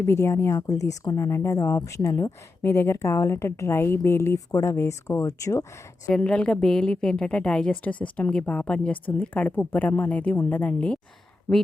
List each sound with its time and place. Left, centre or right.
0.0 s speech: left
0.7 s speech: left
2.6 s speech: left
4.4 s speech: left
6.1 s a woman's voice: centre